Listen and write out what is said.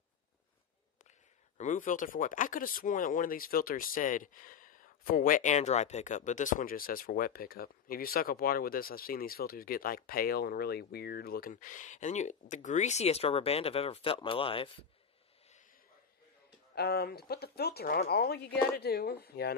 Remove filter for wet. I could have sworn that one of these filters said for wet and dry pickup, but this one just says for wet pickup. If you suck up water with this, I've seen these filters get like pale and really weird looking. And then the greasiest rubber band I've ever felt in my life. To put the filter on, all you gotta do, yeah, I